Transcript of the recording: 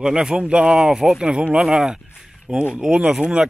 Agora nós vamos dar uma volta, nós vamos lá na... Ou nós vamos